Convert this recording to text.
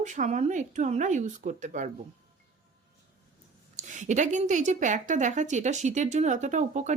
সামান্য একটু আমরা ইউজ করতে পারবো। এটা কিন্তু এই যে প্যাকটা দেখাচ্ছি, এটা শীতের জন্য যতটা উপকারী।